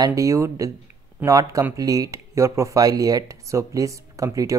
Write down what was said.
And you did not complete your profile yet, so please complete your